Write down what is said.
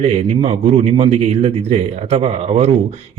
ನಿಮ್ಮ ಗುರು ನಿಮ್ಮೊಂದಿಗೆ ಇಲ್ಲದಿದ್ದರೆ ಅಥವಾ ಅವರು.